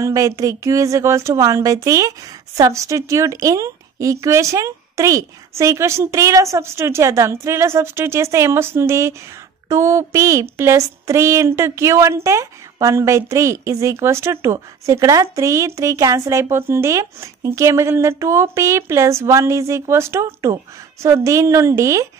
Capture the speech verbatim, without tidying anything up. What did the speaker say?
One by three Q is equals to one by three substitute in equation three. So equation త్రీలో substitute చేద్దాం. త్రీలో substitute చేస్తే ఏమొస్తుంది? Two P plus three into Q అంటే one by three is equals to two. So ఇక్కడ three three cancel అయిపోతుంది. ఇంకేం మిగిలింది? Two P plus one is equals to two. So దీని నుండి.